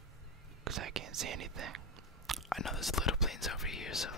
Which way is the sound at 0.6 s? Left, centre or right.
Right.